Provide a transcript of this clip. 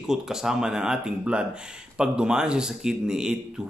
Kasama ng ating blood, pag dumaan siya sa kidney, it